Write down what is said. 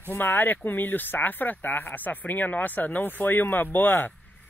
Uma área com milho safra, tá? A safrinha nossa não foi uma boa.